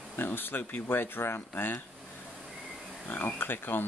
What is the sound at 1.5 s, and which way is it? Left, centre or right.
Speech, left.